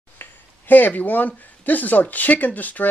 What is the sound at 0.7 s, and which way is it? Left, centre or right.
Speech, left.